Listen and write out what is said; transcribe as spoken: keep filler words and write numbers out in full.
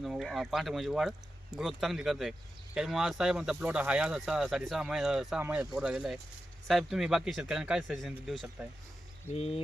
पांढऱ्या मुळीची वाढ ग्रोथ चांगली करते. त्याच्यामुळे आज साहेबांचा प्लॉट हा या सहा साडेसहा महिना सहा महिन्याचा प्लॉट झालेला आहे. साहेब, तुम्ही बाकी शेतकऱ्यांना काय सजेशन देऊ शकताय? मी.